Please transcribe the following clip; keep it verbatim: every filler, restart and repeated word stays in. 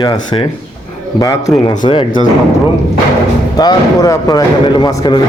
আছে, বাথরুম আছে, adjust bathroom. তারপরে আপনার এখানে হলো মাঝখানে।